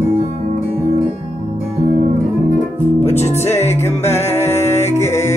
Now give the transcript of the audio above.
But you take 'em back.